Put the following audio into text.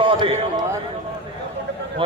बात है।